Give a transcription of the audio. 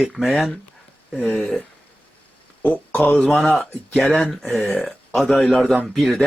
Etmeyen o Kağızman'a gelen adaylardan biri de.